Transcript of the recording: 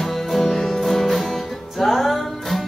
จำ